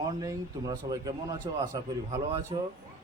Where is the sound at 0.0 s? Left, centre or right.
Centre.